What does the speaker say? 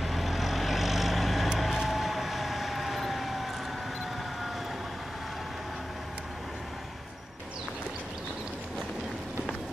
(no speech)